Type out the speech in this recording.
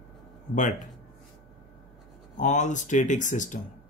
But all static system.